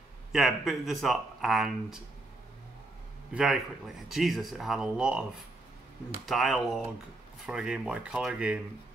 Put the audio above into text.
Yeah, booted this up and very quickly, Jesus, it had a lot of dialogue for a Game Boy Color game.